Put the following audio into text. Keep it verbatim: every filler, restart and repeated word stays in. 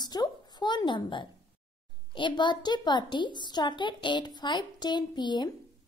To phone number. A birthday party started at five ten p m.